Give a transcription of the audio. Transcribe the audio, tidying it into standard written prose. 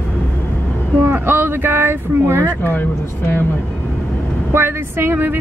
What? Oh, the guy from work? Polish guy with his family. Why are they staying at Movie